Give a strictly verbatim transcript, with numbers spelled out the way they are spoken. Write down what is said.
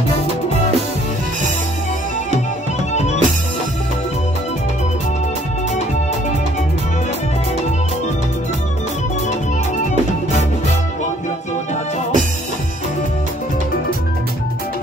(no speech)